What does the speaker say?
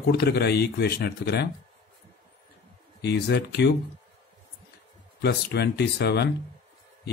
கொடுத்துருக்கிற ஈக்குவேஷன் எடுத்துக்கிறேன். Z cube plus 27.